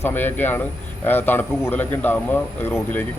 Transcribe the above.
സമയമൊക്കെയാണ്. തണുപ്പ് കൂടുതലൊക്കെ ഉണ്ടാകുമ്പോൾ റോഡിലേക്ക്.